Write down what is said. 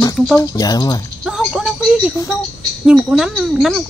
Con tu. Dạ đúng rồi. Nó không có đâu có biết gì con tu, nhưng mà cô nắm.